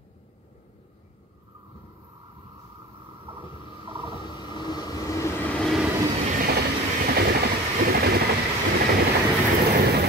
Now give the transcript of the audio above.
(no speech)